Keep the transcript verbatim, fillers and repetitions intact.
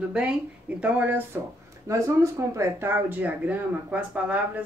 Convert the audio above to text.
Tudo bem? Então, olha só. Nós vamos completar o diagrama com as palavras.